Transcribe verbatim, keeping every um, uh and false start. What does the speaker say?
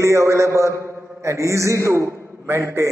Available and easy to maintain.